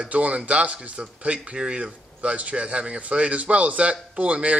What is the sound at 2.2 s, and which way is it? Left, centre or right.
Speech, right.